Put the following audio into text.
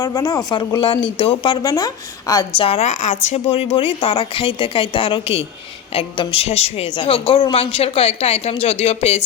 পারবে না, অফারগুলা নিতেও পারবে না। আর যারা আছে বড়ি বড়ি তারা খাইতে খাইতে আরও কি একদম শেষ হয়ে যাবে। গরুর মাংসের কয়েকটা আইটেম যদিও পেয়েছি।